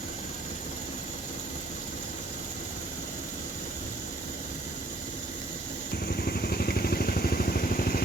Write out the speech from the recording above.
(no speech)